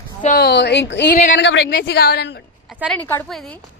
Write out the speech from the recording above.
So ఈయన కనుక pregnancy కావాలనుకుంటే సరే, నీ కడుపు ఇది.